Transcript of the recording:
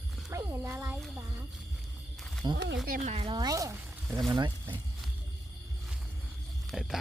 ไม่เห็นอะไรบ้า ไม่เห็นแต่หมาน้อย ไปทำมาน้อยไหน ไอ้ตา